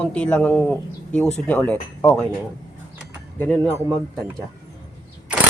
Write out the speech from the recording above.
Konti lang ang iusod niya ulit, okay na yun. Ganun na ako magtansya.